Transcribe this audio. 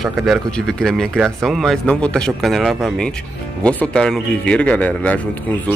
Choca dela que eu tive aqui na minha criação, mas não vou estar chocando ela novamente. Vou soltar ela no viveiro, galera, lá junto com os